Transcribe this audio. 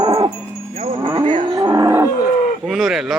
పుంగనూరే.